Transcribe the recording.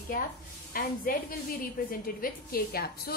Cap and Z will be represented with K cap. So